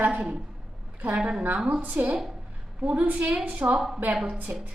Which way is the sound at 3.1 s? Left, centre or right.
Right.